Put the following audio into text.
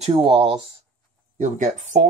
Two walls. You'll get 4